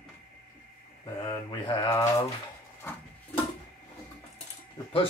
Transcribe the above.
Then we have your push.